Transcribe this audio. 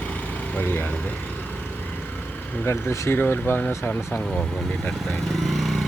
വഴിയാണിത്. ഇവിടെ അടുത്ത് ക്ഷീരോത്പാദന സഹകരണ സംഘമൊക്കെ വേണ്ടിയിട്ട് അടുത്തായിട്ട്.